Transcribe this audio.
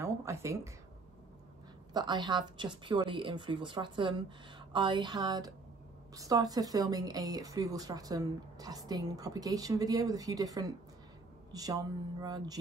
I think, that I have just purely in Fluval Stratum. I had started filming a Fluval Stratum testing propagation video with a few different genera.